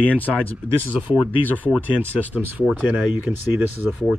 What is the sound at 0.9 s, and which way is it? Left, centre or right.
Speech, right.